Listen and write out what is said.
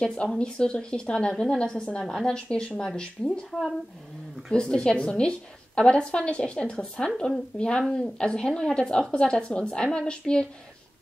Jetzt auch nicht so richtig daran erinnern, dass wir es in einem anderen Spiel schon mal gespielt haben. Wüsste ich jetzt so nicht. Aber das fand ich echt interessant und wir haben, also Henry hat jetzt auch gesagt, er hat es mit uns einmal gespielt.